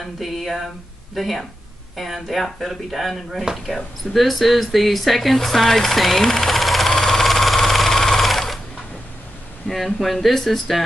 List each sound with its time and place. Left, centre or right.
0.0 s speech: centre
6.9 s sewing machine: centre
9.7 s speech: centre